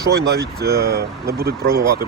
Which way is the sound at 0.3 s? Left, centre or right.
Right.